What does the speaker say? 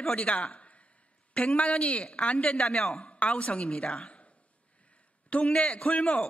벌이가 100만 원이 안 된다며 아우성입니다. 동네 골목.